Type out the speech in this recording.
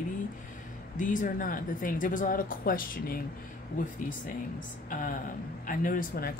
Maybe these are not the things. There was a lot of questioning with these things. I noticed when I